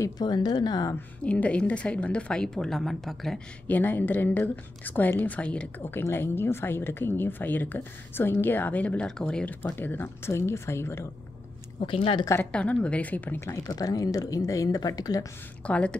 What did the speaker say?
இப்போ வந்து நான் இந்த சைடு வந்து 5 போடலாமான்னு பார்க்குறேன். ஏன்னா இந்த ரெண்டு ஸ்கொயர்லேயும் 5 இருக்குது. ஓகேங்களா? இங்கேயும் 5 இருக்குது, இங்கேயும் 5 இருக்குது. ஸோ இங்கே அவைலபிளாக இருக்க ஒரே ஒரு ஸ்பாட் இது தான். ஸோ இங்கே 5 வரும். ஓகேங்களா? அது கரெக்டானா நம்ம வெரிஃபை பண்ணிக்கலாம். இப்போ பாருங்கள், இந்த பர்டிகுலர் காலத்துக்கு.